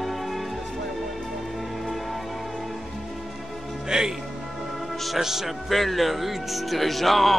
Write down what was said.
Hey, ça s'appelle la rue du Trésor.